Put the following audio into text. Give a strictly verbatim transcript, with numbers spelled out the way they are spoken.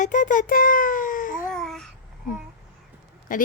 ตาตาตา